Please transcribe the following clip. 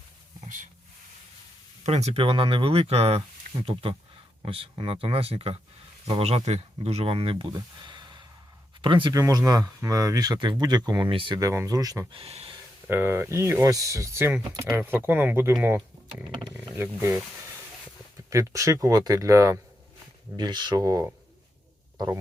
Ось. В принципі, вона невелика, ну, тобто, ось вона тонесенька, заважати дуже вам не буде. В принципі, можна вішати в будь-якому місці, де вам зручно. І ось цим флаконом будемо якби підпшикувати для більшого аромату.